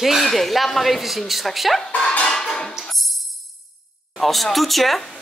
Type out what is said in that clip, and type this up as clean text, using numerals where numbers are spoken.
Geen idee. Laat maar even zien straks, ja? Als toetje.